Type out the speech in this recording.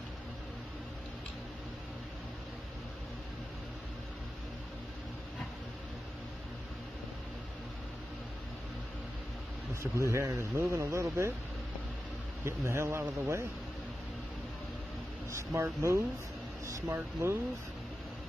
Mr. Blue Heron is moving a little bit, getting the hell out of the way. Smart move, smart move.